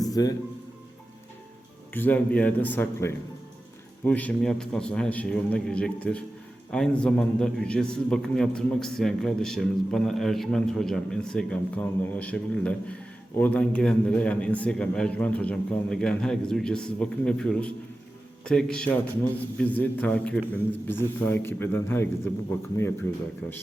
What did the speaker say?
Güzel bir yerde saklayın. Bu işlemi yaptıktan sonra her şey yoluna girecektir. Aynı zamanda ücretsiz bakım yaptırmak isteyen kardeşlerimiz bana Ercüment Hocam Instagram kanalına ulaşabilirler. Oradan gelenlere, yani Instagram Ercüment Hocam kanalına gelen herkese ücretsiz bakım yapıyoruz. Tek şartımız bizi takip etmeniz. Bizi takip eden herkese bu bakımı yapıyoruz arkadaşlar.